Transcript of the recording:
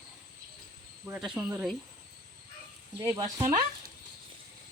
বুড়াটা সুন্দর হই। এই বাসা না।